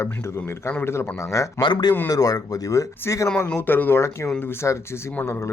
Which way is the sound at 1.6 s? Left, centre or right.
Left.